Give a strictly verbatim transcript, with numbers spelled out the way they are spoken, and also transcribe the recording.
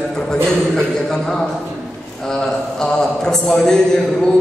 Проповедниках, диаконах, о прославлении группы.